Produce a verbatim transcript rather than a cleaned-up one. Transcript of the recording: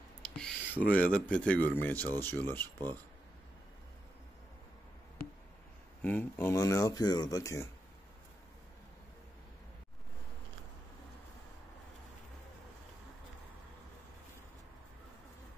Şuraya da petek örmeye çalışıyorlar. Bak. Hı? Ana ne yapıyor orada ki?